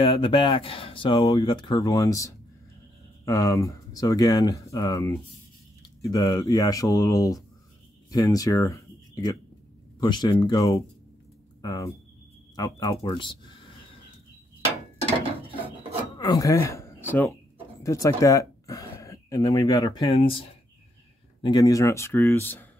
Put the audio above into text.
The back, so you've got the curved ones. So again, the actual little pins here get pushed in, go outwards. Okay, so fits like that. And then we've got our pins. And again, these are not screws.